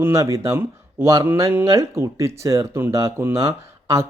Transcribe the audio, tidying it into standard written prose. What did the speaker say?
വിധം വർണ്ണങ്ങൾ കൂട്ടിച്ചേർത്തുണ്ടാക്കുന്ന.